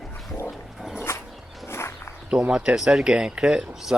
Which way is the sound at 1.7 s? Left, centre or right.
Left.